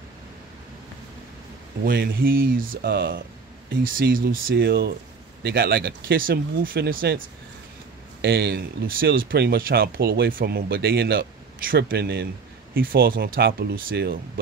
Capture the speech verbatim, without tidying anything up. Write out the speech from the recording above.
When he's uh he sees Lucille, they got like a kissing booth in a sense, and Lucille is pretty much trying to pull away from him, but they end up tripping and he falls on top of Lucille. But